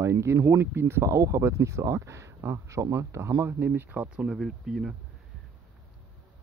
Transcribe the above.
Reingehen. Honigbienen zwar auch, aber jetzt nicht so arg. Ah, schaut mal, da haben wir nämlich gerade so eine Wildbiene.